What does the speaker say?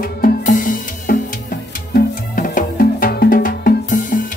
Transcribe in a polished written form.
(no speech)